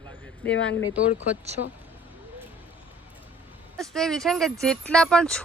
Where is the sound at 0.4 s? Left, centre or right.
Left.